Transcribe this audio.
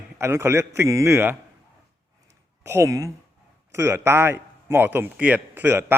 อันนั้นเขาเรียกสิงห์เหนือ ผม เสือใต้ หมอสมเกียรติเสือใต้